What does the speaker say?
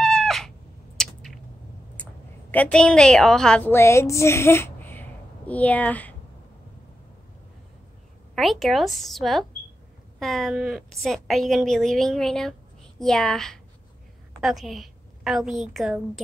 Good thing they all have lids. Yeah. All right, girls. Well, are you going to be leaving right now? Yeah. Okay. I'll be go.